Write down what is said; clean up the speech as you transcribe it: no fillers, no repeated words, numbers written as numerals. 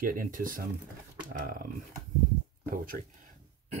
get into some poetry.